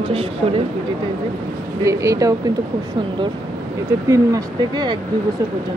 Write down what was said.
করে। এইটাও কিন্তু খুব সুন্দর। এটা 3 মাস থেকে 1-2 বছর পর্যন্ত।